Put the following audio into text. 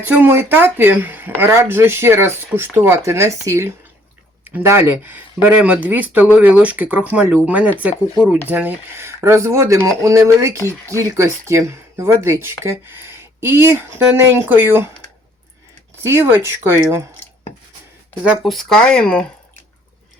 На цьому етапі раджу ще раз скуштувати на сіль. Далі беремо 2 столові ложки крохмалю, у мене це кукурудзяний, розводимо у невеликій кількості водички і тоненькою цівочкою запускаємо.